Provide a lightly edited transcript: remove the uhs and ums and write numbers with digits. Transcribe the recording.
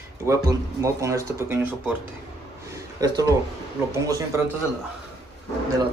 Y voy a poner este pequeño soporte. Esto lo pongo siempre antes de la.